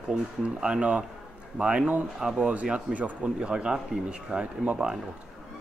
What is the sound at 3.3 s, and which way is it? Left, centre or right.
Speech, centre.